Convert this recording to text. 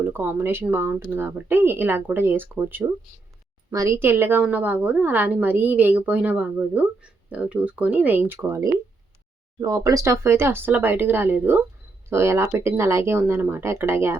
Combination బాగుంటుంది కాబట్టి ఇలా కూడా చేసుకోవచ్చు. మరీ తెల్లగా ఉన్న బాగోదు, అలా అని మరీ వేగిపోయినా బాగోదు. చూసుకొని వేయించుకోవాలి. లోపల స్టఫ్ అయితే అస్సలు బయటకు రాలేదు. సో ఎలా పెట్టింది అలాగే ఉందన్నమాట, ఎక్కడ గ్యాప్.